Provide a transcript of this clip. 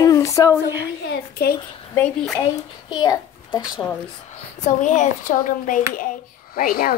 So we have cake, baby A here. That's Charlie's. So we have children baby A. Right now.